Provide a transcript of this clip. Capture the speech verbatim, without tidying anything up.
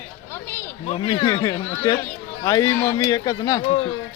Mummy. तेच, आई mummy एकच ना.